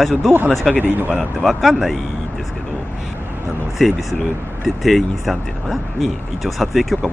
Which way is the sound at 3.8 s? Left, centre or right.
Centre.